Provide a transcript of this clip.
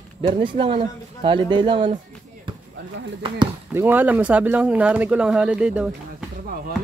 Bernis lang ano. Holiday lang ano. Ano ba holiday ngayon? Hindi ko nga alam, masabi lang, narinig ko lang holiday daw. Nasa trabaho.